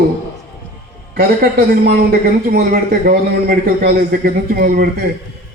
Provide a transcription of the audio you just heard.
కరకట్ట నిర్మాణం దగ్గర నుంచి మొదలు పెడితే, government medical college దగ్గర నుంచి మొదలు పెడితే.